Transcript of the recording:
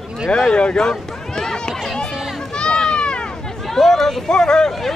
There you go. That you put drinks in? Support her, support her.